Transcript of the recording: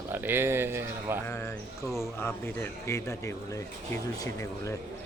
ပါတယ်ဒီမှာ အဲကိုယ်အားပေးတဲ့ပရိသတ်တွေကိုလည်းကျေးဇူးရှင်တွေကိုလည်း။